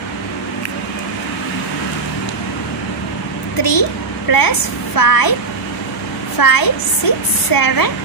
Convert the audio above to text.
3 plus 5, 5, 6, 7.